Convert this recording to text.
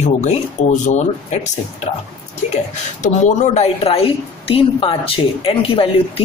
हो गई ozone etcetera. ठीक है, तो mono die try 3 5 6, N की वैल्यू।